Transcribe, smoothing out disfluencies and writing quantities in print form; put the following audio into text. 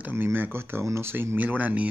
A mí me ha costado unos 6.000 guaraníes.